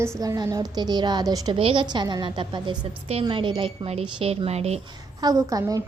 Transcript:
ವೀಡಿಯೋಸ್ಗಳನ್ನ ನೋಡ್ತಿದ್ದೀರಾ, ಆದಷ್ಟು ಬೇಗ ಚಾನಲ್ನ ತಪ್ಪದೆ ಸಬ್ಸ್ಕ್ರೈಬ್ ಮಾಡಿ, ಲೈಕ್ ಮಾಡಿ, ಶೇರ್ ಮಾಡಿ ಹಾಗೂ ಕಮೆಂಟ್.